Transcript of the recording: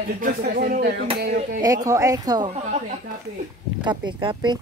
Report to the center. Okay. Echo, echo. Copy, copy. Copy, copy.